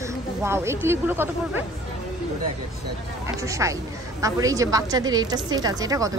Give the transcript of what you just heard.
Wow, এই ক্লিপগুলো কত পড়বে? 160। তারপরে এই যে বাচ্চাদের এটা সেট আছে, এটা কত?